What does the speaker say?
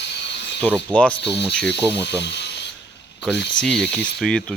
Фторопластовому чи якому там кольці, який стоїть.